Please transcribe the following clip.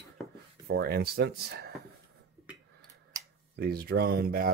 For instance, these drone batteries.